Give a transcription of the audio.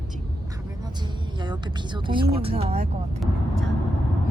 당연하지. 야, 옆에 비서도 있을 것 같은데. 본인이 우선 안 할 것 같아. 자.